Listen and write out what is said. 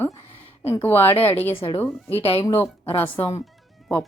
ఇంక వాడే అడిగేశాడు. ఈ టైంలో రసం, పప్పు.